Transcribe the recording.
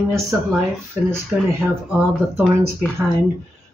Of life, and it's going to have all the thorns behind.